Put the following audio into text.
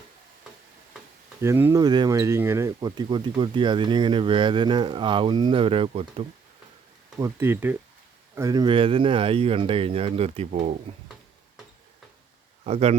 എന്നും ഇതേമാതിരി ഇങ്ങനെ കൊത്തി കൊത്തി കൊത്തി അതിനിങ്ങനെ വേദന ആവുന്നവരെ കൊത്തും. കൊത്തിയിട്ട് അതിന് വേദന ആയി കണ്ടു കഴിഞ്ഞാൽ നിർത്തി പോകും. ആ.